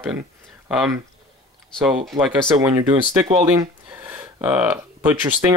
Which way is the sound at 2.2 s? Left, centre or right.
Centre.